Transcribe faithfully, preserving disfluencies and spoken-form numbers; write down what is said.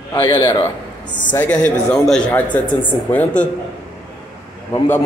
Aí, galera, ó, segue a revisão da Jihad setecentos e cinquenta. Vamos dar uma